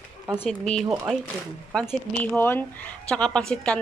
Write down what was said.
Pansit bihon, ay, pansit bihon, tsaka pansit.